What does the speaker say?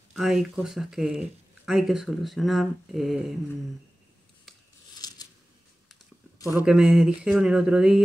Hay cosas que hay que solucionar. Por lo que me dijeron el otro día.